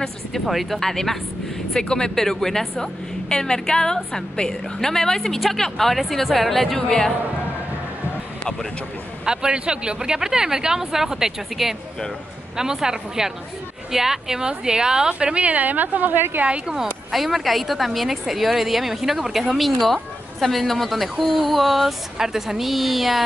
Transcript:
Nuestro sitio favorito, además, se come pero buenazo, el Mercado San Pedro. No me voy sin mi choclo. Ahora sí nos agarró la lluvia. A por el choclo. A por el choclo, porque aparte del mercado vamos a estar bajo techo, así que claro, vamos a refugiarnos. Ya hemos llegado, pero miren, además podemos ver que hay un mercadito también exterior hoy día, me imagino que porque es domingo. Están vendiendo un montón de jugos, artesanías.